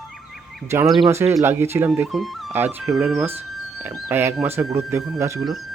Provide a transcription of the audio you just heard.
জানুয়ারি মাসে লাগিয়েছিলাম, দেখুন আজ ফেব্রুয়ারি মাস, প্রায় এক মাসের গ্রোথ দেখুন গাছগুলোর।